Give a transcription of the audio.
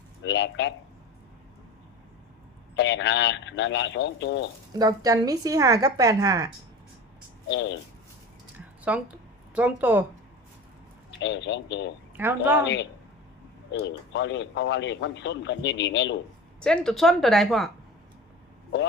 แล้วครับ85นั่นละสองตัว ดอกจันมี45กับ85 เออ สองตัว เออสองตัว เอาลอง เพราะว่าเลขเออเพราะว่าเลขมันส้นกันอยู่นี่แม่ลูก เส้นตัวส้นตัวใดพ่อ โอ้